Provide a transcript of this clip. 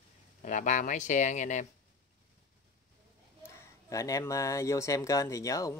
Là ba máy xe nha anh em. Rồi anh em vô xem kênh thì nhớ ủng.